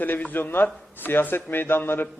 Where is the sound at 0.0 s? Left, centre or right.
Left.